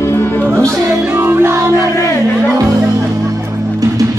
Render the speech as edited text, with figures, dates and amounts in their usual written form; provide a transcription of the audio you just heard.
Todo se nubla a mi alrededor.